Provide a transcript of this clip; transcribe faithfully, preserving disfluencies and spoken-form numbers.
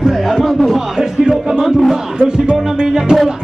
Armando estilo Camandula, eu sigo na miña cola.